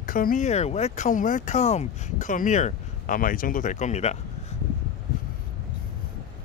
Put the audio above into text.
Come here, welcome, welcome, come here. 아마 이 정도 될 겁니다.